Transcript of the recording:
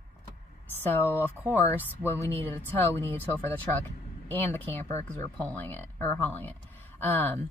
So, of course, when we needed a tow, we needed a tow for the truck and the camper because we were pulling it or hauling it.